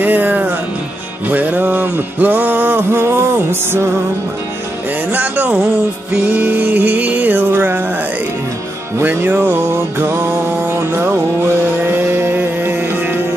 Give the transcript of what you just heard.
When I'm lonesome and I don't feel right when you're gone away.